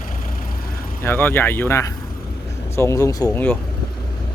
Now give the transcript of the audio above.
เนี่ยก็ใหญ่อยู่นะ ทรงสูงสูงอยู่